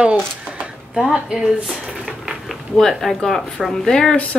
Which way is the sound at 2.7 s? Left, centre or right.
Centre.